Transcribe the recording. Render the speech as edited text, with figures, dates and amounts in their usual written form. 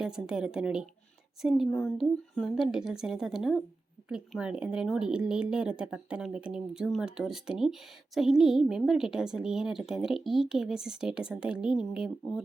Details ಅಂತ ಇರುತ್ತೆ ನೋಡಿ. ಸೊ ನಿಮ್ಮ ಒಂದು ಮೆಂಬರ್ ಡೀಟೇಲ್ಸ್ ಏನಿದೆ ಅದನ್ನು ಕ್ಲಿಕ್ ಮಾಡಿ. ಅಂದರೆ ನೋಡಿ, ಇಲ್ಲೇ ಇರುತ್ತೆ ಪಕ್ಕ. ನಾನು ಬೇಕಾದ್ರೆ ನಿಮ್ಗೆ ಜೂಮ್ ಮಾಡಿ ತೋರಿಸ್ತೀನಿ. ಸೊ ಇಲ್ಲಿ ಮೆಂಬರ್ ಡೀಟೇಲ್ಸಲ್ಲಿ ಏನಿರುತ್ತೆ ಅಂದರೆ, eKYC status ಅಂತ ಇಲ್ಲಿ ನಿಮಗೆ ಮೂರು.